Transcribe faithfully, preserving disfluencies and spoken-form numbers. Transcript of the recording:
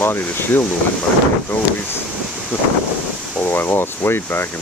Body to shield the wind, but I can't always. Although I lost weight back in